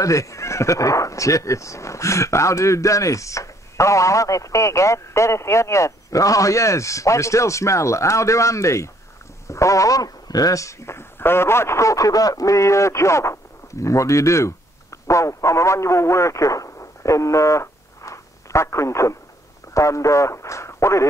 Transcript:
Ready. Cheers. How do, Dennis? Hello, Alan. It's me again, Dennis Union. Oh, yes. You still smell. How do, Andy? Hello, Alan. Yes? I'd like to talk to you about my job. What do you do? Well, I'm a manual worker in Accrington. And what it